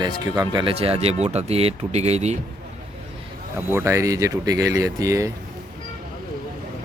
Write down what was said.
Rescue કામ ચાલે છે. આ જે બોટ હતી એ તૂટી ગઈ હતી. આ બોટ આવી રહી જે તૂટી ગયેલી હતી એ.